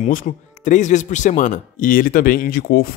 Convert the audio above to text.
Músculo 3 vezes por semana. E ele também indicou